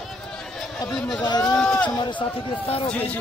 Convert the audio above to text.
अभी मुज़ाहिरीन कुछ हमारे साथी गिरफ्तार हो गए।